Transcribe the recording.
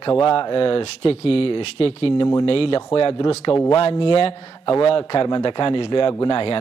کەوا شتێکی نمونەیی لە خۆیان دروستکە وا نییە، ئەوە کارمەندەکانیش لۆیا گوناهیان.